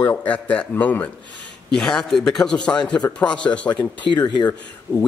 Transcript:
Oil at that moment. You have to, because of scientific process, like in Teeter here, we